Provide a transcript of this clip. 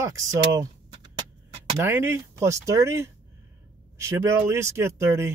So 90 plus 30, should be able to at least get 30.